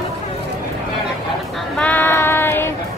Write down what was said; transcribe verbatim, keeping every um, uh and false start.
บาย